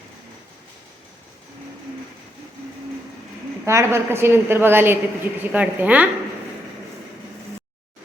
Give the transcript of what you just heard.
काढ बर कशी, नंतर बघायला येते तुझी कशी काढते. हां.